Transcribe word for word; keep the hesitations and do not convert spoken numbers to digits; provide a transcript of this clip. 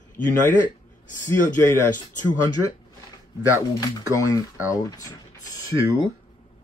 United C O J two hundred. That will be going out to